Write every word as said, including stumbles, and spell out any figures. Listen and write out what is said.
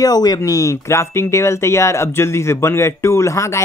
ये हो गई अपनी क्राफ्टिंग टेबल तैयार। अब जल्दी से बन गए टूल। हाँ।